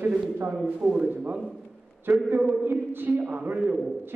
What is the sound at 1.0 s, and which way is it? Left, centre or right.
Speech, right.